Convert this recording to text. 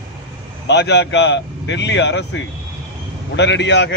பாஜக டெல்லி அரசு உடனடியாக.